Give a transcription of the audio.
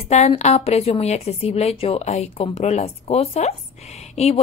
Están a precio muy accesible, yo ahí compro las cosas. Y